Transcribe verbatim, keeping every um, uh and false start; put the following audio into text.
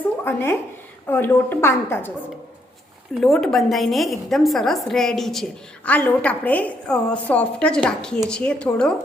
અને લોટ બાંધતા જશું. લોટ બંધાઈને એકદમ સરસ રેડી છે. આ લોટ આપણે સોફ્ટ જ રાખીએ છીએ થોડો.